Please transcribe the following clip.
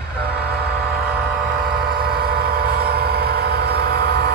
(no speech)